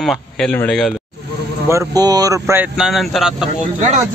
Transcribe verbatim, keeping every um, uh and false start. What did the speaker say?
Helmet घालून भरपूर प्रयत्नानंतर आता पोहोचलो.